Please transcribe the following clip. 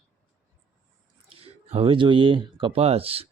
હવે જોઈએ કપાસ.